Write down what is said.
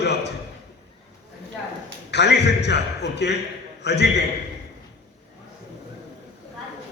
જવાબ છે? ખાલી સંચાર. ઓકે, હજી કંઈક?